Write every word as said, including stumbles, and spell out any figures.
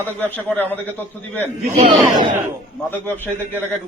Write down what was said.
মাদক ব্যবসা করে আমাদেরকে তথ্য দিবেন। মাদক ব্যবসায়ীদেরকে এলাকায়।